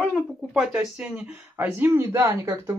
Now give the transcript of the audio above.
Можно покупать осенний, а зимний, да, они как-то.